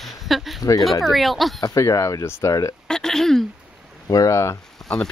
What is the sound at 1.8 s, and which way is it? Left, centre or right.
Speech, left.